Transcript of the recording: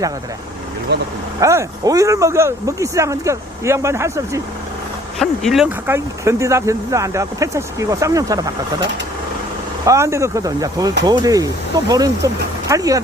시작하더래. 열받았구나. 예, 오일을 먹기 시작하니까 이 양반이 할 수 없이 한 1년 가까이 견디다 견디다 안 돼갖고 폐차시키고 쌍용차로 바꿨거든. 아, 안 되겠거든. 이제 도저히 또 보내면 또 팔기가.